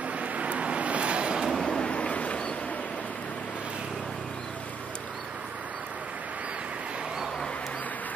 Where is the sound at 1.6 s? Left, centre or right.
Centre.